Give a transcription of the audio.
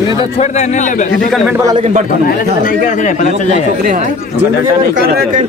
तो छोड़ दे, नहीं लेबे। दीदी कन्वेंट वाला लेकिन बड़ कम। नहीं पता चल जाए।